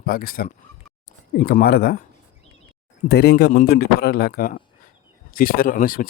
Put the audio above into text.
పాకిస్తాన్ ఇంకా మారదా? ధైర్యంగా ముందుండి పోరాడలేక సీజ్ఫైర్ అనౌన్స్మెంట్.